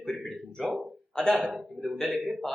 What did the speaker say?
குறிப்பிடுகின்றோம். அதாவது எமது உடலுக்கு